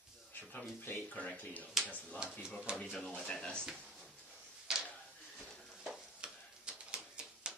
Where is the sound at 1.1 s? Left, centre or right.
Left.